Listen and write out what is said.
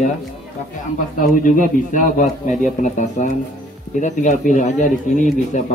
Ya, pakai ampas tahu juga bisa buat media penetasan. Kita tinggal pilih aja di sini, bisa.